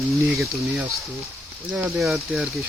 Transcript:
নিয়ে গেতো, নিয়ে আসতো। ওই জায়গা দেওয়াতে আর কি।